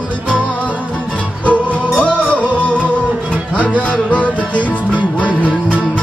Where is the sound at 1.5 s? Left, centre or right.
Left.